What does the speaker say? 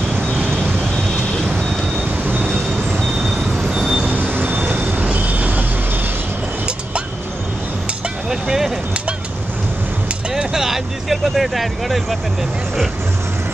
లక్ష్మి, ఆయన తీసుకెళ్ళిపోతాడు, ఆయన కూడా వెళ్ళిపోతాను నేను.